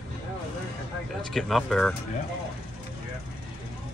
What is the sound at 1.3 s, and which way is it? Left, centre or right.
Speech, centre.